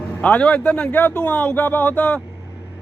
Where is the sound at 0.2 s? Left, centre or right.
Centre.